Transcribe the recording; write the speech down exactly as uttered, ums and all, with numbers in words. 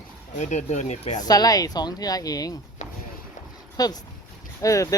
เออเดินเดินนี่แปด สไลด์สองเทื่อเอง เพิ่ม เออ